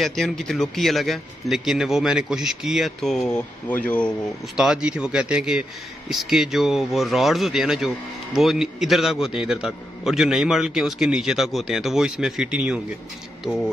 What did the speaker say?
कहते हैं उनकी तो लुक ही अलग है, लेकिन वो मैंने कोशिश की है तो वो जो उस्ताद जी थे वो कहते हैं कि इसके जो वो रॉड्स होते हैं ना, जो वो इधर तक होते हैं, इधर तक, और जो नई मॉडल के हैं उसके नीचे तक होते हैं, तो वो इसमें फिट ही नहीं होंगे। तो।